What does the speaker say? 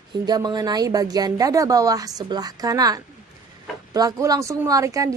hingga mengenai bagian dada bawah sebelah kanan. Pelaku langsung melarikan